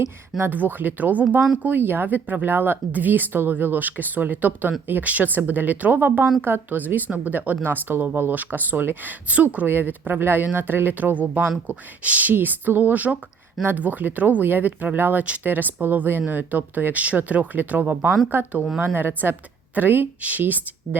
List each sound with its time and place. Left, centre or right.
0.0 s speech: right
0.5 s a woman's voice: right